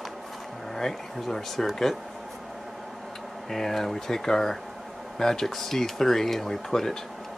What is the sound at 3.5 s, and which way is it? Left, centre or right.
Speech, centre.